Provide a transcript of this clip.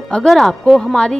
अगर आपको हमारी